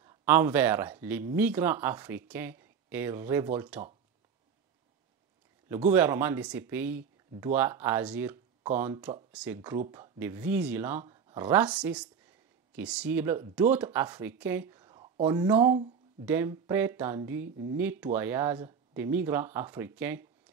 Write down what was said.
envers les migrants africains est révoltant. Le gouvernement de ces pays doit agir contre ces groupes de vigilants racistes qui ciblent d'autres Africains au nom d'un prétendu nettoyage des migrants africains.